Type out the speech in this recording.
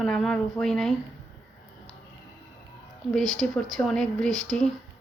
আমার উপায় নাই। বৃষ্টি পড়ছে, অনেক বৃষ্টি।